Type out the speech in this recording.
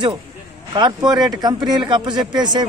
Corporate కంపెనీలకు అప్పచెప్పేసే.